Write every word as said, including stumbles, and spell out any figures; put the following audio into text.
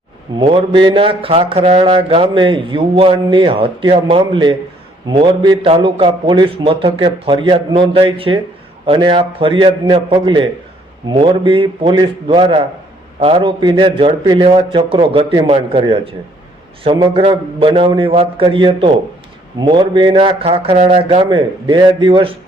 મોરબીના ખાખરાળા ગામે યુવાનની હત્યા મામલે મોરબી તાલુકા પોલીસ મથકે ફરિયાદ નોંધાઈ છે અને આ ફરિયાદને પગલે મોરબી પોલીસ દ્વારા આરોપીને ઝડપી લેવા ચક્રો ગતિમાન કર્યા છે. સમગ્ર બનાવની વાત કરીએ તો મોરબીના ખાખરાળા ગામે બે દિવસ.